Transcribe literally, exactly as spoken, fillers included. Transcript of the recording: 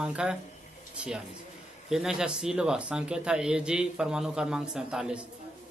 है छियालीस। फिर नेक्स्ट है सिल्वर, संकेत है ए जी, परमाणु क्रमांक सैंतालीस।